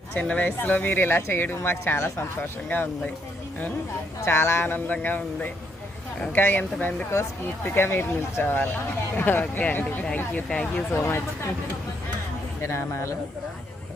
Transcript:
చిన్న వయసులో మీరు ఇలా చేయడం మాకు చాలా సంతోషంగా ఉంది, చాలా ఆనందంగా ఉంది. ఇంకా ఎంతమందికో స్ఫూర్తిగా మీరు నిల్చోవాలి. ఓకే అండి, thank you, thank you so much. నామాలు.